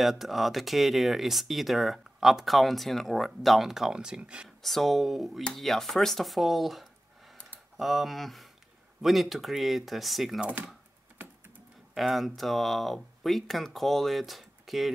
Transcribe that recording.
That the carrier is either upcounting or downcounting. So yeah, first of all, we need to create a signal, and we can call it